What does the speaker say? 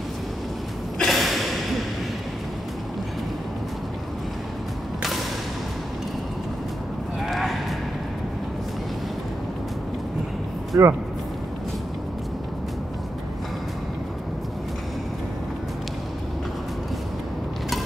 Iya.